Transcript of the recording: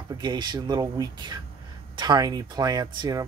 Propagation, little weak, tiny plants, you know.